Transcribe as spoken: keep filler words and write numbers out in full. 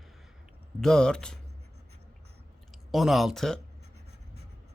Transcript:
dört, on altı.